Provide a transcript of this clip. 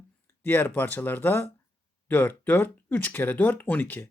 Diğer parçalarda 4, 4, 3 kere 4, 12.